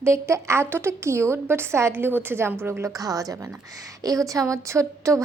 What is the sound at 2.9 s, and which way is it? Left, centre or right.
A woman's voice, right.